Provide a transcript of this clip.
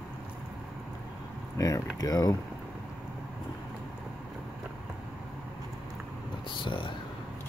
There we go. Let's